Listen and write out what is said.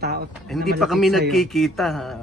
Tao na Hindi pa kami malapit sa'yo. nagkikita.